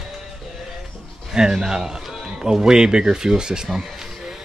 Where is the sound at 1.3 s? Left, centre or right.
Centre.